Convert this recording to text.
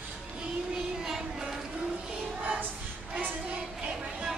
We remember who he was, President Abraham.